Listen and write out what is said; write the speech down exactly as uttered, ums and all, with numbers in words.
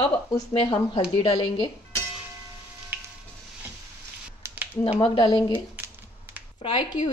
अब उसमें हम हल्दी डालेंगे, नमक डालेंगे, फ्राई की।